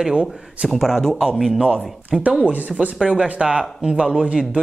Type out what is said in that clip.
Se comparado ao Mi 9. Então hoje, se fosse para eu gastar um valor de